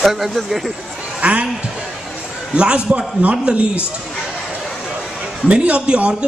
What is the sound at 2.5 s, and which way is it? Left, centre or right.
Speech, right.